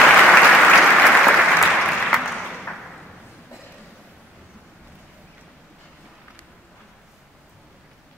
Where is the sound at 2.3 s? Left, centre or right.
Centre.